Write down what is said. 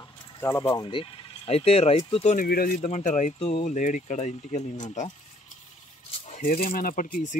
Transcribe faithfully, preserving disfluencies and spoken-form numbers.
చాలా బాగుంది. అయితే రైతుతోని వీడియో తీద్దామంటే రైతు లేడు ఇక్కడ, ఇంటికి వెళ్ళిందంట. ఏదేమైనప్పటికీ ఈ